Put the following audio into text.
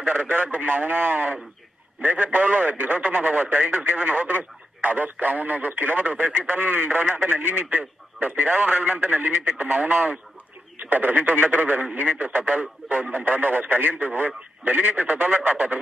Carretera como a unos, de ese pueblo de Crisóstomo Aguascalientes, que es de nosotros, a unos 2 kilómetros. Es que están realmente en el límite, los tiraron realmente en el límite como a unos 400 metros del límite estatal, entrando a Aguascalientes, pues, del límite estatal a 400.